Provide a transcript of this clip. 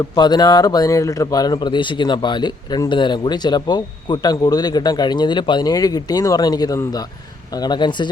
16-17 litre പാലാണ് പ്രതീക്ഷിക്കുന്ന പാല് 2 നേരം കൂടി. ചിലപ്പോൾ കിട്ടാൻ കൂടുതൽ കിട്ടാൻ കഴിഞ്ഞതിൽ 17 കിട്ടിയെന്ന് പറഞ്ഞ് എനിക്ക് തന്നതാണ്. ആ കണക്കനുസരിച്ച്.